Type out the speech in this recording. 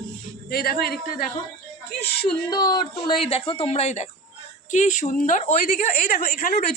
এই দেখো, এদিকটা দেখো কি সুন্দর, তোমরাই দেখো, তোমরাই দেখো কি সুন্দর। ওইদিকে এই দেখো, এখানেও রয়েছে।